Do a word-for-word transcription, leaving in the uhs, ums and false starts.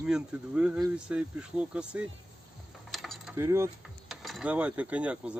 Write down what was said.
Моменти двигаються, і пішло косить. Вперед. Давайте коняку.